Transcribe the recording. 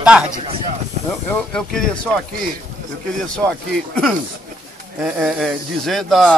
Tarde. Eu queria só aqui dizer da.